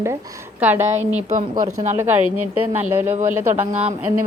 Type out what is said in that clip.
കട ഇനിയിപ്പം കുറച്ച് നാൾ കഴിഞ്ഞിട്ട് നല്ലപോലെ തുടങ്ങാം എന്ന്.